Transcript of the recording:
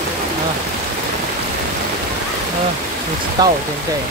Tsis tau tus ntses.